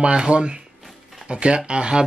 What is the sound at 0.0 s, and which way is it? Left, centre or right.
Speech, right.